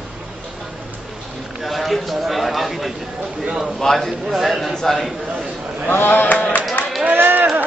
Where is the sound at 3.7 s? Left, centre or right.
Centre.